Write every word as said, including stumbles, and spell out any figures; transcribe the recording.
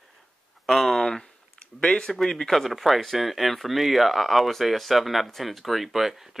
Um, basically because of the price, and, and for me, I, I would say a seven out of ten is great, but the